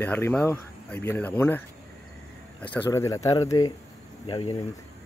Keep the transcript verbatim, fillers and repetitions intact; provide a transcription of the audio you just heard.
Arrimado, ahí viene la mona. A estas horas de la tarde ya vienen.